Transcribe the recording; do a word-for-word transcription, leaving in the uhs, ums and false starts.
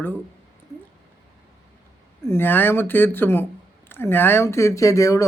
న్యాయము తీర్చుము. న్యాయం తీర్చే దేవుడు.